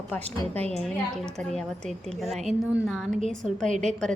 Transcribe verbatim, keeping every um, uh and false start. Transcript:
ಪಾಪ ಅಷ್ಟು ಬೇಗ ಏನು ಕೇಳ್ತಾರೆ, ಯಾವತ್ತೂ ಎದ್ದಿಲ್ವಲ್ಲ. ಇನ್ನು ನನಗೆ ಸ್ವಲ್ಪ ಹೆಡೇಕ್ ಬರುತ್ತೆ.